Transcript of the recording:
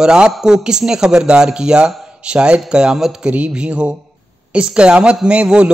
और आपको किसने खबरदार किया? शायद क़यामत करीब ही हो। इस क़यामत में वो।